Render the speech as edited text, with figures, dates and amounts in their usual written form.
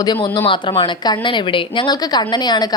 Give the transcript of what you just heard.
ചോദ്യം ഒന്ന് മാത്രമാണ്, കണ്ണൻ എവിടെ? ഞങ്ങൾക്ക് കണ്ണനെയാണ്.